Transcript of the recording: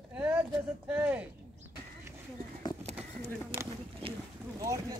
ए जैसे थे।